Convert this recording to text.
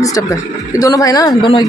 Disturb कर। ये दोनों भाई ना, दोनों एक।